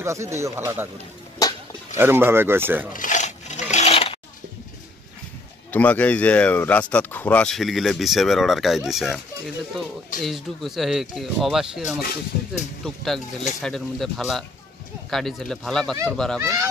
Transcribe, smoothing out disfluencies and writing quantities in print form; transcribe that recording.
বাসি দিও ভালাটা করি। এরম ভাবে কইছে। তোমাকে এই যে রাস্তাত খোরা শিল গিলে বিছেবের অর্ডার কাই দিছে? এটা তো এইচডু কইছে, কি অবাসীর আমাকে কইছে যে টুকটাক ঝেলে সাইডের মধ্যে ফালা কাটি ঝেলে ফালা পাথর বাড়াবো।